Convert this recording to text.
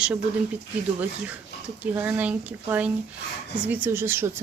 Ще будемо підкидувати їх. Такі гарненькі, файні. Звідси вже що це?